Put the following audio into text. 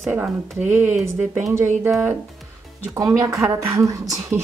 Sei lá, no 13, depende aí de como minha cara tá no dia.